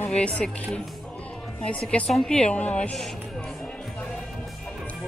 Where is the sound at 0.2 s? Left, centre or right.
Centre.